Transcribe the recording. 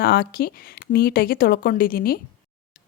ಹಾಕಿ ನೀಟಾಗಿ ತೊಳ್ಕೊಂಡಿದ್ದೀನಿ.